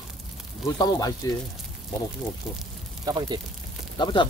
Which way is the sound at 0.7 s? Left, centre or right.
Centre.